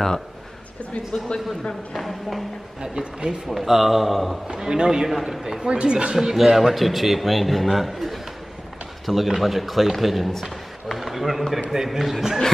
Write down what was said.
Out. Because we look like we're from California. You have to pay for it. Oh. We know you're not going to pay for it. We're too cheap. Yeah, we're too cheap. We ain't doing that. To look at a bunch of clay pigeons. We weren't looking at clay pigeons.